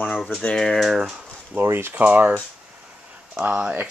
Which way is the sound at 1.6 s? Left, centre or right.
Right.